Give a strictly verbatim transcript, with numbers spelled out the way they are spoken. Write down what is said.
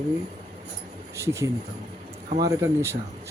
শিখিয়ে নিতাম। আমার এটা নেশা।